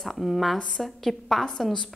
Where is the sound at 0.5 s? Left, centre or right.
Left.